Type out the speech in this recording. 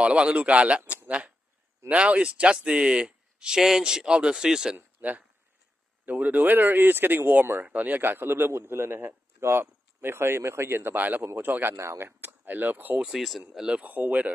ระหว่างฤดูกาลแล้วนะ Now it's just the change of the season นะ The weather is getting warmer. ตอนนี้อากาศเขาเริ่มอุ่นขึ้นแล้วนะฮะ ก็ไม่ค่อยเย็นสบายแล้วผมเป็นคนชอบอากาศหนาวไง I love cold season. I love cold weather.